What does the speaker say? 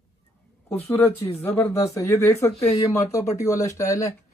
खूबसूरत चीज, जबरदस्त है। ये देख सकते हैं, ये माता पट्टी वाला स्टाइल है।